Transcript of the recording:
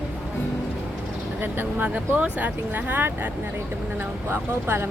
Magandang umaga po sa ating lahat at narito na naman po ako para